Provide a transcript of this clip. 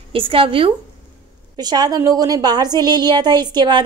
इसका व्यू। प्रसाद हम लोगों ने बाहर से ले लिया था। इसके बाद।